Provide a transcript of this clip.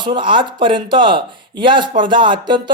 आजपर्यंत या स्पर्धा अत्यंत.